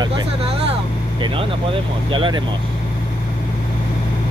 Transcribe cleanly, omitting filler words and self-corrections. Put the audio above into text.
No pasa nada. Que no, no podemos, ya lo haremos.